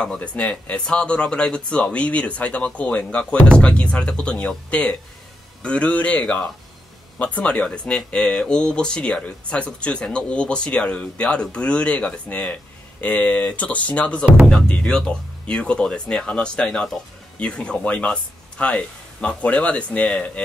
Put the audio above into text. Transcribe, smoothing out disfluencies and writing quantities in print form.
のですね、サードラブライブツアー We Will 埼玉公演が声出し解禁されたことによって、ブルーレイが、つまりはですね、応募シリアル、最速抽選の応募シリアルであるブルーレイがですね、ちょっと品不足になっているよということをですね、話したいなというふうに思います。はい。これはですね、